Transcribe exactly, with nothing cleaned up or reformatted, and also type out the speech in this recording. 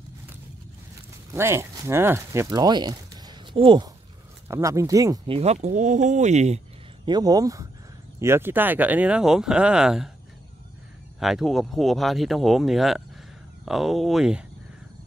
แน่นะเรียบร้อย โอ้ อำนาจจริงๆนี่ครับโอ้ย นี่ครับผม เหยื่อขี้ใต้กับไอ้นี่นะผมอ่า ถ่ายทู่กับคู่กับพระอาทิตย์นะผมนี่ฮะ โอ้ย